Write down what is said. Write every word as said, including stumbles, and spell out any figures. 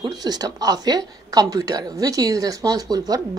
System of a computer, which is responsible for.